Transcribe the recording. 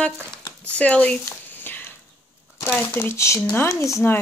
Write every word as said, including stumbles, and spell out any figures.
Целый. Какая-то ветчина, не знаю.